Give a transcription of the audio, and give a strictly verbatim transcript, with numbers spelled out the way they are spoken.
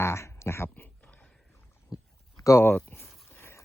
นะครับ ก็